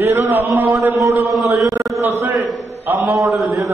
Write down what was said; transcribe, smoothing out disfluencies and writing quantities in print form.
ఈ రోజు అమ్మఒడి 300 యూనిట్లు వస్తాయి, అమ్మఒడిది లేదు.